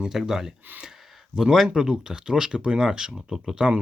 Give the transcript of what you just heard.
І так далі. В онлайн-продуктах трошки по-інакшому. Тобто там.